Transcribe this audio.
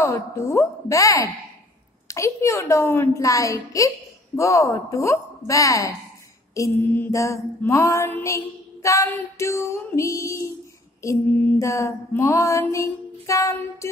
To bed. If you don't like it, go to bed. In the morning, come to me. In the morning, come to.